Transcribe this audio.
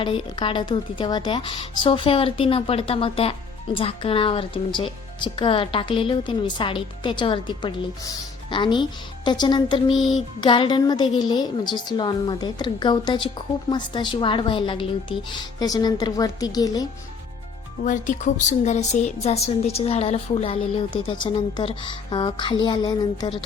काढत होती तेव्हा त्या सोफ्यावरती न पडता मग त्या झाकणावरती, म्हणजे जे टाकलेले होते ना मी साडी, त्याच्यावरती पडली. आणि त्याच्यानंतर मी गार्डनमध्ये गेले, म्हणजेच लॉनमध्ये, तर गवताची खूप मस्त अशी वाढ व्हायला लागली होती. त्याच्यानंतर वरती गेले, वरती खूप सुंदर असे जास्वंदीच्या झाडाला फुल आलेले होते. त्याच्यानंतर खाली आल्यानंतर.